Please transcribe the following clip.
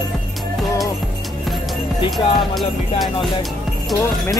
तो तीखा मतलब मीठा and all that. तो मैंने।